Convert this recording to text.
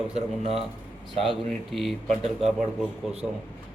అవసరం ఉన్న సాగునీటి పంటలు కాపాడుకోవడం కోసం.